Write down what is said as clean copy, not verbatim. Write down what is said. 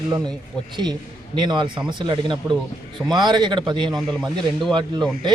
వచ్చి నేను వాళ్ళ సమస్యలు అడిగినప్పుడు సుమారుగా ఇక్కడ 1500 మంది రెండు వార్డుల్లో ఉంటే.